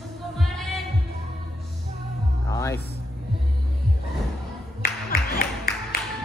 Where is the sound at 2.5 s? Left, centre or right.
Centre.